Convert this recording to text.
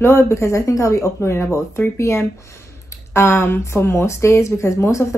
Upload, because I think I'll be uploading about 3 p.m. For most days, because most of the